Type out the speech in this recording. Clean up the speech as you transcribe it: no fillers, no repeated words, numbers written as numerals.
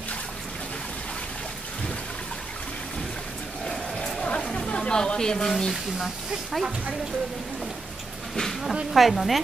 このままケージに行きます。はい。ありがとうございます。帰るのね。